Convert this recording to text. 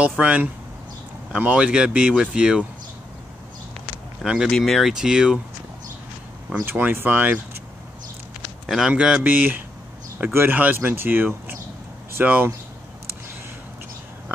Girlfriend, I'm always going to be with you. And I'm going to be married to you when I'm 25. And I'm going to be a good husband to you. So,